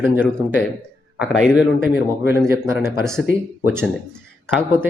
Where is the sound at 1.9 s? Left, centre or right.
Left.